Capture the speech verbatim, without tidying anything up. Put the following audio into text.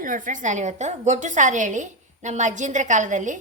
ನೋಡಿ ಫ್ರೆಂಡ್ಸ್, ನಾನಿವತ್ತು ಗೊಡ್ಡು ಸಾರು ಹೇಳಿ ನಮ್ಮ ಅಜ್ಜಿಂದ್ರ ಕಾಲದಲ್ಲಿ.